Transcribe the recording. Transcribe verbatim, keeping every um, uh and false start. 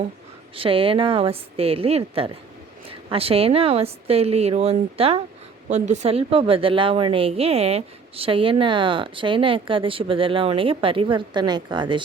ಶಯನ ಅವಸ್ಥೆಯಲ್ಲಿ ಇರ್ತಾರೆ. ಆ ಶಯನ ಅವಸ್ಥೆಯಲ್ಲಿ ಇರುವಂಥ ಒಂದು ಸ್ವಲ್ಪ ಬದಲಾವಣೆಗೆ ಶಯನ ಶಯನ ಏಕಾದಶಿ ಬದಲಾವಣೆಗೆ ಪರಿವರ್ತನ ಏಕಾದಶಿ.